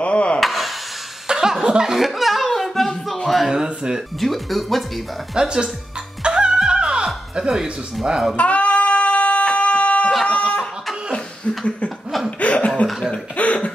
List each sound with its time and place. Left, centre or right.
0.0 s wood: left
0.4 s wood: centre
1.2 s a sound: centre
3.5 s speech: centre
4.2 s speech: centre
5.3 s speech: centre
6.2 s music: centre
7.3 s speech: centre
8.4 s music: left
9.5 s a sound: left
12.3 s laughter: left
13.4 s cough: left